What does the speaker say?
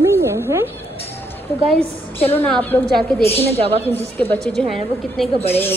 नहीं है, हैं? तो गाइस चलो ना आप लोग जाके देखें ना जावा फिंचेस के बच्चे जो हैं वो कितने के बड़े हो।